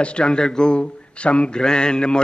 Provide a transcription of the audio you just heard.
Has to undergo some grand